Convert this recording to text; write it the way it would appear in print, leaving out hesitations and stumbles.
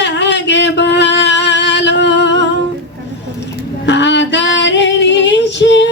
লাগে ভালো। আধারের।